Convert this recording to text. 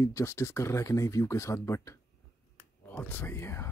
Justice कर रहा है कि नहीं व्यू के साथ, बट बहुत सही है यार।